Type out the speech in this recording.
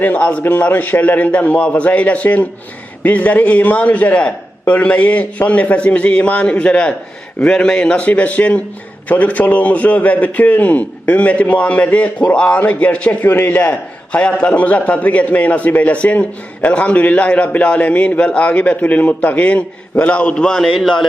Azgınların şerlerinden muhafaza eylesin. Bizleri iman üzere ölmeyi, son nefesimizi iman üzere vermeyi nasip etsin. Çocuk çoluğumuzu ve bütün ümmeti Muhammed'i Kur'an'ı gerçek yönüyle hayatlarımıza tatbik etmeyi nasip eylesin. Elhamdülillahi Rabbil alemin vel agibetu lil muttakin ve la udvane illa.